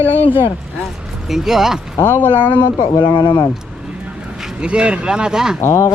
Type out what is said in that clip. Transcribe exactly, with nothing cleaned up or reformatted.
Lang yun, sir. Ha? Thank you ha. Ah, wala naman po. Wala nga naman. Sige sir, salamat ha. Okay.